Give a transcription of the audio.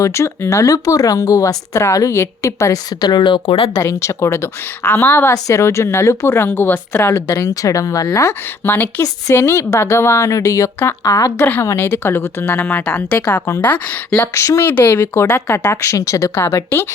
రోజు నలుపు రంగు వస్త్రాలు ఎట్టి పరిస్థితులలో కూడా ధరించకూడదు. అమావాస్య రోజు నలుపు రంగు వస్త్రాలు ధరించడం వల్ల మనకి శని భగవానుడి యొక్క ఆగ్రహం అనేది కలుగుతుందన్నమాట. అంతేకాకుండా లక్ష్మీదేవి కూడా కటాక్షించదు. కాబట్టి